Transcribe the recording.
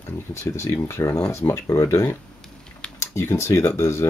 And you can see this even clearer now. That's a much better way of doing it. You can see that there's